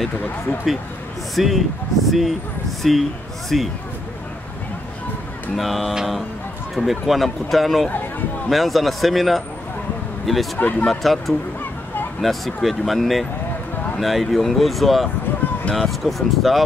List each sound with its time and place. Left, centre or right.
1.3 s speech: centre
5.6 s speech: centre
10.6 s speech: left
10.9 s speech: centre